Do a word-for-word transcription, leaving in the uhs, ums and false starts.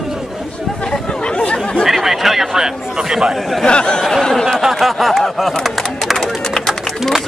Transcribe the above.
Anyway, tell your friend. Okay, bye.